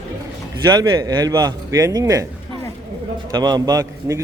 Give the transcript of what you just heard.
Güzel mi helva? Beğendin mi? Tamam, bak ne güzel.